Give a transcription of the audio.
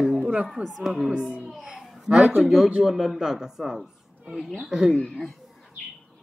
Urakoze, urakoze. Ariko njyewe ujya ubona ndi agasaza. Oya.